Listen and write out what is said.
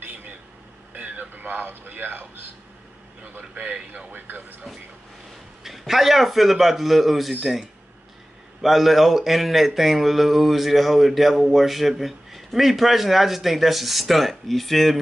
Demon ended up in my house or your house. You gonna go to bed, you gonna wake up, it's gonna be. How y'all feel about the Lil Uzi thing? About the whole internet thing with Lil Uzi, the whole devil worshipping. Me personally, I just think that's a stunt. You feel me?